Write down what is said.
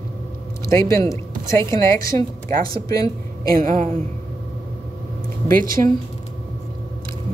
They've been taking action, gossiping, and bitching.